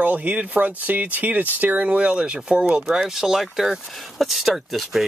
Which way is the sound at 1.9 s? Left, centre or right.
Right.